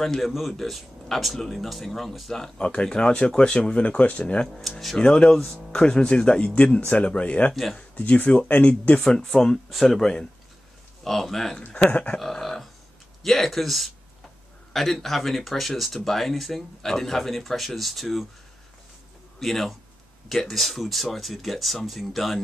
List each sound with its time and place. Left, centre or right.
0.0 s speech: centre
2.5 s speech: centre
4.5 s speech: centre
4.9 s speech: centre; by 9.0 s left
9.0 s speech: centre
11.7 s speech: left
12.2 s a sound: centre
13.2 s speech: centre
19.4 s speech: centre